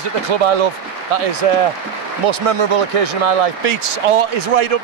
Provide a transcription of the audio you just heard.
At the club I love. That is most memorable occasion of my life. Beats or is right up.